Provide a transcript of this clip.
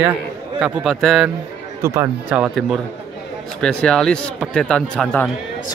Ya, Kabupaten Tuban, Jawa Timur. Spesialis pedetan jantan.